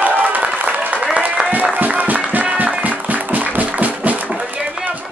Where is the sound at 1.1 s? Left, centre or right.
Right.